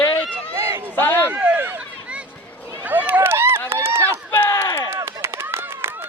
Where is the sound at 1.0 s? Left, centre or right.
Left.